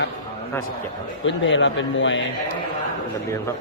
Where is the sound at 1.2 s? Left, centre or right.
Left.